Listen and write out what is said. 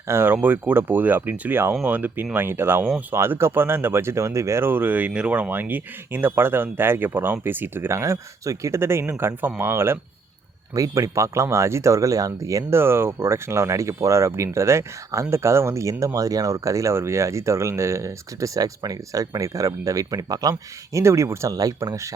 ரொம்பவே கூட போகுது அப்படின்னு சொல்லி அவங்க வந்து பின் வாங்கிட்டதாகவும், ஸோ அதுக்கப்புறம் தான் இந்த பட்ஜெட்டை வந்து வேற ஒரு நிறுவனம் வாங்கி இந்த படத்தை வந்து தயாரிக்க போகிறதாகவும் பேசிகிட்டு இருக்கிறாங்க. ஸோ கிட்டத்தட்ட இன்னும் கன்ஃபார்ம் ஆகலை, வெயிட் பண்ணி பார்க்கலாம். அஜித் அவர்கள் அந்த எந்த ப்ரொடக்ஷனில் அவர் நடிக்க போகிறார் அப்படின்றத, அந்த கதை வந்து எந்த மாதிரியான ஒரு கதையில் அவர் அஜித் அவர்கள் இந்த ஸ்கிரிப்டை செலக்ட் பண்ணியிருக்காரு அப்படின்றத வெயிட் பண்ணி பார்க்கலாம். இந்த வீடியோ பிடிச்சா லைக் பண்ணுங்கள்.